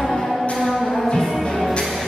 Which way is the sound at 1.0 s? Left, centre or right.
Centre.